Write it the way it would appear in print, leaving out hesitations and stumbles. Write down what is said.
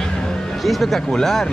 Qué espectacular.